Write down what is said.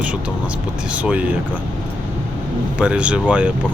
Що там у нас по тій сої, яка переживає.